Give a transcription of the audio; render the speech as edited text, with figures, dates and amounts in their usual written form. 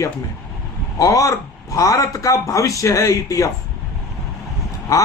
में, और भारत का भविष्य है ETF।